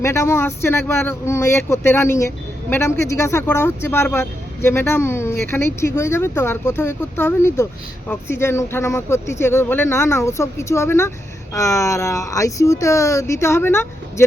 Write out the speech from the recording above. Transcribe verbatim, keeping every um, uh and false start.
ম্যাডামও আসছেন একবার উম, এ করতে রানিংয়ে। ম্যাডামকে জিজ্ঞাসা করা হচ্ছে বারবার যে ম্যাডাম, এখানেই ঠিক হয়ে যাবে তো, আর কোথাও এ করতে হবে নি তো, অক্সিজেন ওঠানামা করতেছে এগুলো। বলে না না, ওসব কিছু হবে না, আর আইসিইউতে দিতে হবে না। যে।